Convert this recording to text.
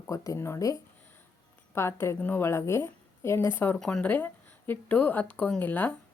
ಹಾಕೋತೀನಿ ನೋಡಿ. ಪಾತ್ರೆಗೂ ಒಳಗೆ ಎಣ್ಣೆ ಸವರ್ಕೊಂಡ್ರೆ ಹಿಟ್ಟು ಹತ್ಕೊಂಗಿಲ್ಲ.